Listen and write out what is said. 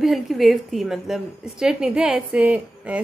भी हल्की वेव थी, मतलब स्ट्रेट नहीं थे, ऐसे।